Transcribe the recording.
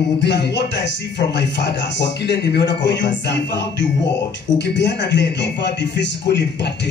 By what I see from my fathers. Kwa kile nimeona kwa When you baba zangu. give out the word, you Ukipeana neno, give out the physical impartation.